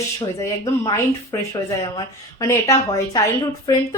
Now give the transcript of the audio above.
হয়ে যায়, একদম মাইন্ড ফ্রেশ হয়ে যায় আমার। মানে এটা হয় চাইল্ডহুড ফ্রেন্ড তো।